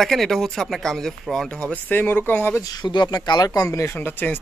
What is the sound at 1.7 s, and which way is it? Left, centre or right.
Speech, left.